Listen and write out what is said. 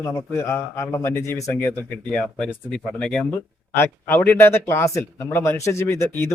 നമുക്ക് ആ ആറളം വന്യജീവി സങ്കേതത്തിൽ കിട്ടിയ പരിസ്ഥിതി പഠന ക്യാമ്പ്, അവിടെ ഉണ്ടായിരുന്ന ക്ലാസ്സിൽ നമ്മുടെ മനുഷ്യജീവി.